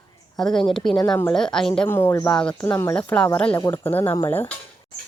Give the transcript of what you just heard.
അത് കഴിഞ്ഞിട്ട് പിന്നെ നമ്മൾ അതിന്റെ മോൾ ഭാഗത്ത് നമ്മൾ ഫ്ലവറല്ല കൊടുക്കുന്നത്, നമ്മൾ.